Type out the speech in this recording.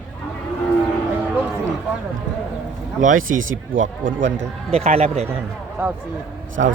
140 บวกอ้วนๆได้ขายแล้วไปไหนท่าน 24 เศร้า